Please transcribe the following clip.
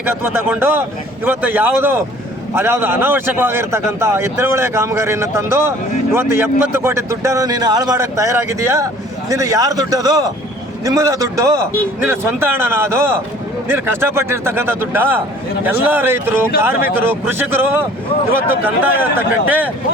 ನಾಯಕತ್ವ ತಗೊಂಡು ಇವತ್ತು ಅದ್ಯಾವುದು ಅನಾವಶ್ಯಕವಾಗಿರ್ತಕ್ಕಂಥ ಎತ್ತಿನಹೊಳೆ ಕಾಮಗಾರಿಯನ್ನು ತಂದು ಇವತ್ತು 70 ಕೋಟಿ ದುಡ್ಡನ್ನು ನೀನು ಹಾಳು ಮಾಡೋಕ್ಕೆ ತಯಾರಾಗಿದೆಯಾ? ನೀನು ಯಾರ ದುಡ್ಡದು? ನಿಮ್ಮದ ದುಡ್ಡು? ನಿನ್ನ ಸ್ವಂತ ಹಣನ ಅದು? ನೀನು ಕಷ್ಟಪಟ್ಟಿರ್ತಕ್ಕಂಥ ದುಡ್ಡ? ಎಲ್ಲ ರೈತರು, ಕಾರ್ಮಿಕರು, ಕೃಷಿಕರು ಇವತ್ತು ಕಂದಾಯ ಅಂತ ಕಟ್ಟಿ.